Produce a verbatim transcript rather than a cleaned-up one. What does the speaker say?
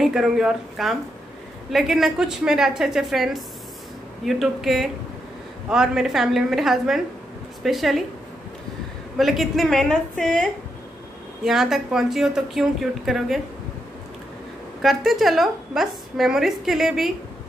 नहीं करूँगी और काम। लेकिन ना कुछ मेरे अच्छे अच्छे फ्रेंड्स यूट्यूब के और मेरे फैमिली में मेरे हस्बैंड स्पेशली बोले कितनी मेहनत से यहाँ तक पहुँची हो तो क्यों क्विट करोगे, करते चलो, बस मेमोरीज़ के लिए भी।